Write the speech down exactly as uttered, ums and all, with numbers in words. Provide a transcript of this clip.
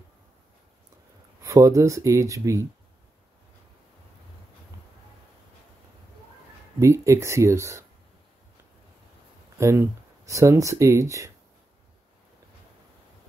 Father's age be, be X years and son's age.